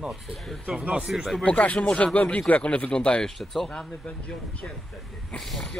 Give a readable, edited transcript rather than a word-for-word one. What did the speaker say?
To w nocy już tu będzie. Pokażmy może w gołębniku, jak one wyglądają jeszcze, co? Rany będzie odcięte.